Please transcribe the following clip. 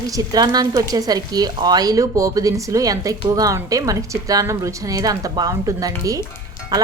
ఈ చిత్రాన్నానికి వచ్చేసరికి ఆయిల్, పోపు దినుసులు ఎంత ఎక్కువగా ఉంటే మనకి చిత్రాన్నం రుచి అనేది అంత బాగుంటుందండి.